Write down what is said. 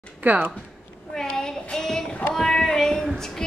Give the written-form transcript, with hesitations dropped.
Go. Red and orange.